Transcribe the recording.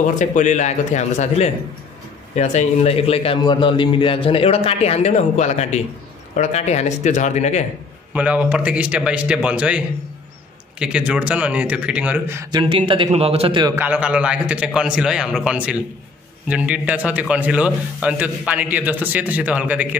Cover चाहिँ पहिले लगाएको थियो हाम्रो साथीले। यहाँ चाहिँ यिनलाई एक्लै काम गर्न अलि मिलिरहेको छैन। एउटा काँटी हानिदेऊ न, हुकवाला काँटी, एउटा काँटी हानेपछि त्यो झर्दिनँ के। मैले अब प्रत्येक step by step भन्छु है, के के जोड्छन् अनि त्यो फिटिङहरू। जुन टिनटा देख्नुभएको छ त्यो कालो कालो लागेको, त्यो चाहिँ कन्सिल है, हाम्रो कन्सिल जुन टिनटा छ त्यो कन्सिल हो। अनि त्यो पानी टेप जस्तो सेतो सेतो हल्का देखि।